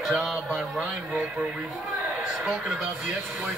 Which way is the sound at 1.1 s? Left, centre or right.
Right.